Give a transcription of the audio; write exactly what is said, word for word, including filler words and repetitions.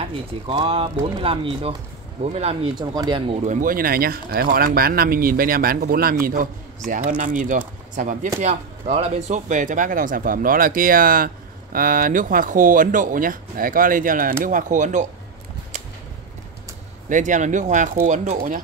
Thì chỉ có bốn mươi lăm nghìn thôi, bốn mươi lăm nghìn cho một con đèn ngủ đuổi muỗi như này nhá. Đấy, họ đang bán năm mươi nghìn, bên em bán có bốn mươi lăm nghìn thôi, rẻ hơn năm nghìn rồi. Sản phẩm tiếp theo đó là bên shop về cho bác cái dòng sản phẩm đó là cái uh, uh, nước hoa khô Ấn Độ nhá. Đấy, các bác lên cho em là nước hoa khô Ấn Độ. Lên cho em là nước hoa khô Ấn Độ nhá.